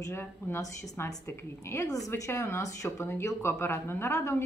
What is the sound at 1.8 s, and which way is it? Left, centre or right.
A woman's voice, left.